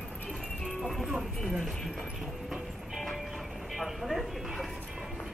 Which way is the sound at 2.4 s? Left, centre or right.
Centre.